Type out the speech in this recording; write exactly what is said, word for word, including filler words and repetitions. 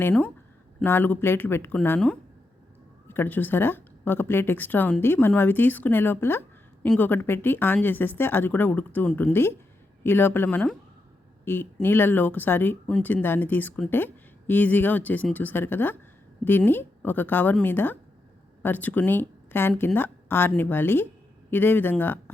నేను నాలుగు ప్లేట్లు పెట్టుకున్నాను. ఇక్కడ చూసారా, ఒక ప్లేట్ ఎక్స్ట్రా ఉంది. మనం అవి తీసుకునే లోపల ఇంకొకటి పెట్టి ఆన్ చేసేస్తే అది కూడా ఉడుకుతూ ఉంటుంది. ఈ లోపల మనం ఈ నీళ్ళల్లో ఒకసారి ఉంచిన దాన్ని తీసుకుంటే ఈజీగా వచ్చేసింది. చూసారు కదా, దీన్ని ఒక కవర్ మీద పరుచుకుని ఫ్యాన్ కింద ఆరనివ్వాలి. ఇదే విధంగా.